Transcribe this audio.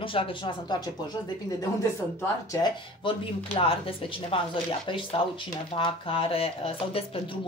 Nu știu dacă cineva se întoarce pe jos, depinde de unde se întoarce. Vorbim clar despre cineva în zodia Pești sau cineva care, sau despre drumul.